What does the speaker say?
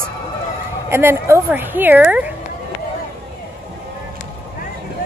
And then over here,